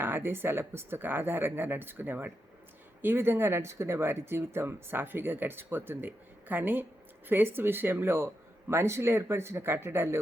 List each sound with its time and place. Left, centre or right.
0.0 s speech: right